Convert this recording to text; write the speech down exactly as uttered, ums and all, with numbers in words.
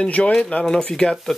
Enjoy it, and I don't know if you got the